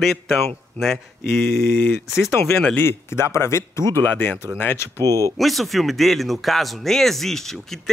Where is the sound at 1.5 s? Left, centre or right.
Left.